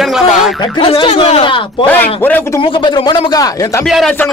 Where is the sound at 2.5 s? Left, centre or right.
Left.